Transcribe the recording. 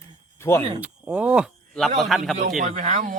ท่วง โอ้ รับประท่านครับเมื่อกี้ ไปหาหมอ